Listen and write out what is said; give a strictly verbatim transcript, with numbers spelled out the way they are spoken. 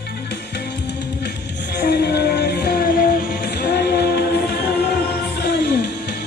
Sana, sana, sana, sana, sana.